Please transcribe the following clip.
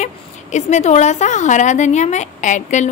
इसमें थोड़ा सा हरा धनिया मैं ऐड कर लूँ।